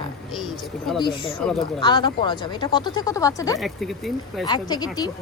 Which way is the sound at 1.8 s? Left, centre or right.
Centre.